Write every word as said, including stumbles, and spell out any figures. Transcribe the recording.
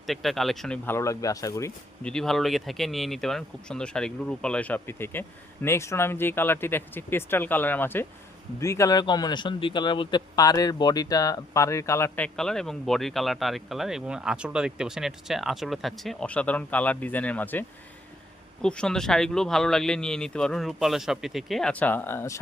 প্রত্যেকটা কালেকশনই ভালো লাগবে আশা করি। যদি ভালো লেগে থাকে নিয়ে নিতে পারেন খুব সুন্দর শাড়িগুলো রূপালয় শপটি থেকে। নেক্সট আমি যে কালারটি দেখাচ্ছি পেস্টাল কালারের মাঝে দুই কালারের কম্বিনেশন। দুই কালার বলতে পাড়ের বডিটা, পাড়ের কালারটা এক কালার এবং বডির কালারটা আরেক কালার, এবং আঁচলটা দেখতে পাচ্ছেন এটা হচ্ছে আঁচলে থাকছে অসাধারণ কালার ডিজাইনের মাঝে। খুব সুন্দর শাড়িগুলো ভালো লাগলে নিয়ে নিতে পারবেন রূপালয় শপটি থেকে। আচ্ছা।